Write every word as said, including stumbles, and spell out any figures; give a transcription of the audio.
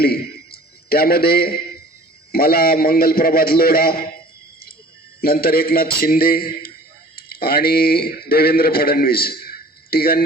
त्यामध्ये मला मंगलप्रभात लोढा, नंतर एकनाथ शिंदे आणि देवेंद्र फडणवीस तिघांनी.